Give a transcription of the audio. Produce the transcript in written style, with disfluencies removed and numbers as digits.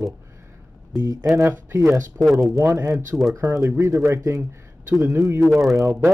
The NFPS portal 1 and 2 are currently redirecting to the new URL, but